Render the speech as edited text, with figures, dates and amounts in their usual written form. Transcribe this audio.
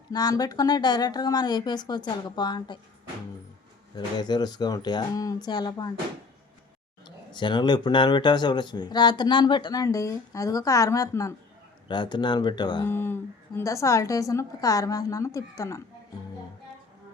నానబెట్టుకుని డైరెక్ట్గా మనం వేపేసుకోవచ్చు, అలాగ బాగుంటాయి. ఇలాగైతే రుచిగా ఉంటాయా? చాలా బాగుంటాయి. శనగలు ఎప్పుడు నానబెట్టావా శివలక్ష్మి? రాత్రి నానబెట్టానండి, అదిగో కారం వేస్తున్నాను. రాత్రి నానబెట్టావా? ఇందా సాల్ట్ వేసాను, ఇప్పుడు కారం వేస్తున్నాను, తిప్పుతున్నాను.